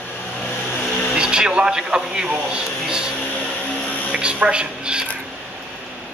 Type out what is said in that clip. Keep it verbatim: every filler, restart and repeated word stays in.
These geologic upheavals, these expressions.